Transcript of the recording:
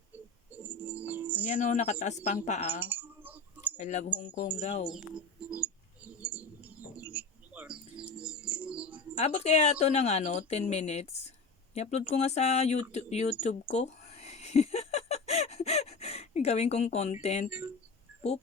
Ayan o, nakataas pang paa. I love Hong Kong daw. Abot kaya ito ng ano, 10 minutes. I-upload ko nga sa YouTube ko. Gawin kong content. Poop.